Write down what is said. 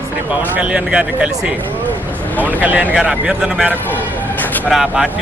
శ్రీ పవన్ కళ్యాణ్ గారిని కలిసి పవన్ కళ్యాణ్ గారి అభ్యర్థన మేరకు మరి ఆ పార్టీ.